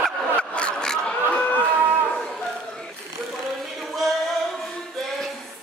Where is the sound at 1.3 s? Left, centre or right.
Left.